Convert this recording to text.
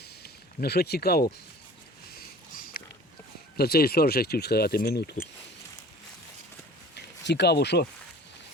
Ну, що цікаво, за цей сорт ще хотів сказати минутку. Цікаво, що.